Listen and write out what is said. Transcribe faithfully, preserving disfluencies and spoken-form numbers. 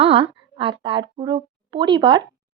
মা আর তার পুরো পরিবার।